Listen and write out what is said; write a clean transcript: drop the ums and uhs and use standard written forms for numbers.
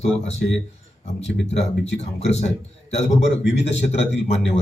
असे आमचे मित्र अमितजी खामकर साहेब, त्याचबरोबर विविध क्षेत्रातील मान्यवर.